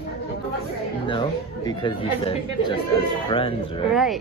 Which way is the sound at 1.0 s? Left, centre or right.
Centre.